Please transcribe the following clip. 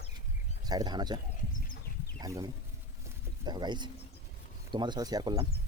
সাইডে ধান আছে, ধান জমি। দেখো গাইস, তোমাদের সাথে শেয়ার করলাম।